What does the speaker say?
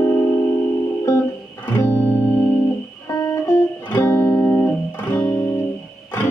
(no speech)